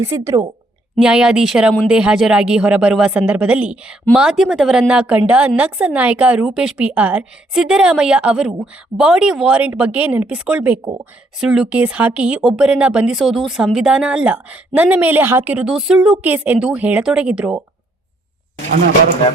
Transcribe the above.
ತಿಳಿಸಿದ್ರು. ನ್ಯಾಯಾಧೀಶರ ಮುಂದೆ ಹಾಜರಾಗಿ ಹೊರಬರುವ ಸಂದರ್ಭದಲ್ಲಿ ಮಾಧ್ಯಮದವರನ್ನ ಕಂಡ ನಕ್ಸಲ್ ನಾಯಕ ರೂಪೇಶ್ ಪಿಆರ್, ಸಿದ್ದರಾಮಯ್ಯ ಅವರು ಬಾಡಿ ವಾರೆಂಟ್ ಬಗ್ಗೆ ನೆನಪಿಸಿಕೊಳ್ಬೇಕು. ಸುಳ್ಳು ಕೇಸ್ ಹಾಕಿ ಒಬ್ಬರನ್ನ ಬಂಧಿಸೋದು ಸಂವಿಧಾನ ಅಲ್ಲ. ನನ್ನ ಮೇಲೆ ಹಾಕಿರುವುದು ಸುಳ್ಳು ಕೇಸ್ ಎಂದು ಹೇಳತೊಡಗಿದ್ರು.